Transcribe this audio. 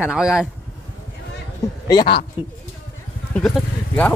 Hà Nội rồi. Dạ. Gỡ.